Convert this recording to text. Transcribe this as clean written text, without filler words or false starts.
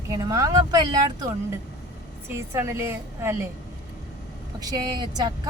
മാങ്ങ ഇപ്പം എല്ലായിടത്തും ഉണ്ട് സീസണിൽ അല്ലേ. പക്ഷേ ചക്ക.